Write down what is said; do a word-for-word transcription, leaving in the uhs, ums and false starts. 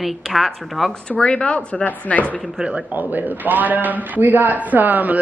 Any cats or dogs to worry about, so that's nice. We can put it like all the way to the bottom. We got some